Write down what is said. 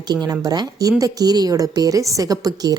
இருக்கீங்க நம்புகிறேன். இந்த கீரையோட பேர் சிகப்பு கீரை.